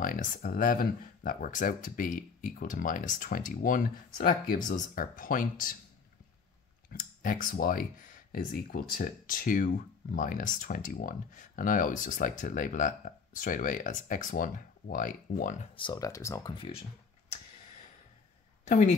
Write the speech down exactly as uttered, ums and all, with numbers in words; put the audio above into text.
Minus eleven. That works out to be equal to minus twenty-one. So that gives us our point x y is equal to two minus twenty-one. And I always just like to label that straight away as x one, y one, so that there's no confusion. Now we need